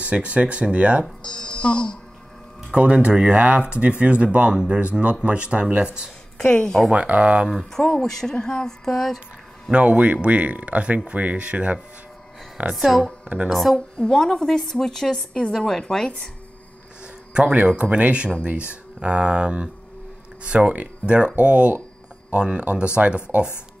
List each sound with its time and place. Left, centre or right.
0.0 s speech: right
1.2 s speech: centre
2.7 s speech: right
6.3 s speech: centre
6.9 s speech: right
7.8 s a woman's voice: centre
9.7 s speech: right
12.7 s a woman's voice: centre
13.7 s a woman's voice: centre
17.3 s speech: centre